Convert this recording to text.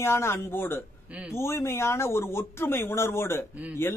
அன்போடு, தூய்மையான ஒரு ஒற்றுமை உணர்வோடு.